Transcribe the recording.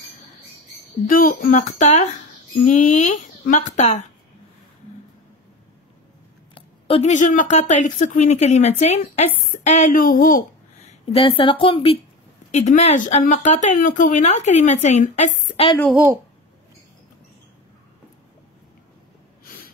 دو مقطع، ني مقطع. أدمج المقاطع لتكوين كلمتين. أسأله. إذا سنقوم بإدماج المقاطع لنكون كلمتين. أسأله.